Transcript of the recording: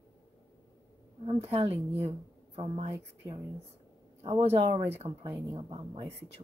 I'm telling you from my experience. I was always complaining about my situation.